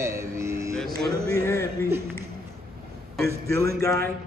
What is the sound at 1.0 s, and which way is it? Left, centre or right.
Music, right.